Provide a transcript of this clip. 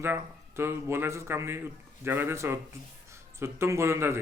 तर बोलायचंच काम नाही, जगातील सर्वोत्तम गोलंदाज आहे.